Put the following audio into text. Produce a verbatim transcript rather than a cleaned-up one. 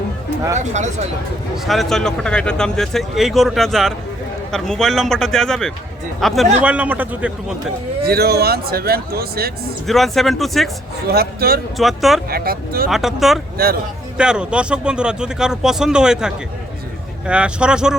সাড়ে ছয় লক্ষ। সাড়ে ছয় লক্ষ টাকা এটার দাম দিয়েছে। এই গরুটা যার, তার মোবাইল নম্বরটা দেওয়া যাবে? আপনার মোবাইল নম্বরটা যদি একটু বলতেন। Zero one seven two six. Zero one seven two six. চুয়াত্তর। চুয়াত্তর। আটাত্তর। আটাত্তর। তেরো। তেরো। দর্শক বন্ধুরা, যদি কারোর পছন্দ হয়ে থাকে, আহ, সরাসরি।